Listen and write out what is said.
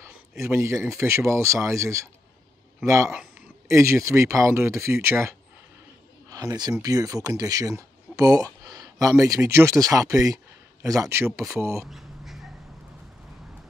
is when you're getting fish of all sizes. That is your 3-pounder of the future, and it's in beautiful condition. But that makes me just as happy as that chub before.